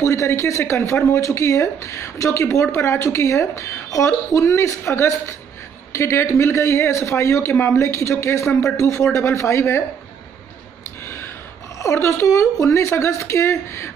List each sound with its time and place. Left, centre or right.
0.0 s speech: left
11.1 s gasp: left
11.8 s speech: left